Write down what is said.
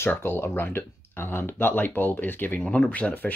Circle around it. And that light bulb is giving 100% efficiency.